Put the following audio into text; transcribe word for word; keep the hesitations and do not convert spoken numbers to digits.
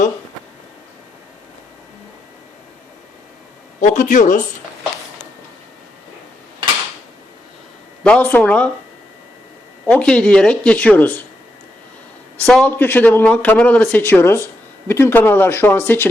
Okutuyoruz. Daha sonra OK diyerek geçiyoruz. Sağ alt köşede bulunan kameraları seçiyoruz. Bütün kameralar şu an seçili.